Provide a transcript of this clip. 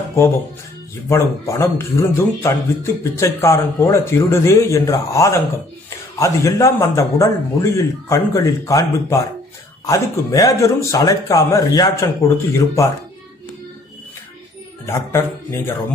கோபம், இவ்வளவு பணம் இருந்தும் தன் வித்து பிச்சைக்காரன் போல திருடுதே என்ற ஆதங்கம், அது எல்லாம் அந்த உடல் மொழியில் கண்களில் காண்பிப்பார். அதுக்கு மேஜரும் சளைக்காம ரியாக்ஷன் கொடுத்து இருப்பார். டாக்டர், நீங்க ரொம்ப